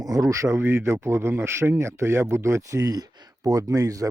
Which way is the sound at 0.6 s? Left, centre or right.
Right.